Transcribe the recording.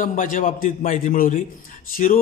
स्तंभाच्या बाबतीत माहिती मिळवली. शिरो.